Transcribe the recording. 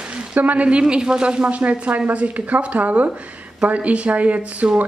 So, meine Lieben, ich wollte euch mal schnell zeigen, was ich gekauft habe, weil ich ja jetzt so